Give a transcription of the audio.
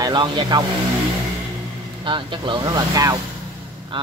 Đài Loan gia công. Đó, chất lượng rất là cao.